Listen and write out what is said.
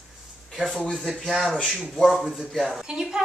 Careful with the piano, she work with the piano. Can you pass?